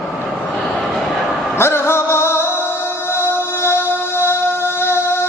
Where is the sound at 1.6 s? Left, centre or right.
Left.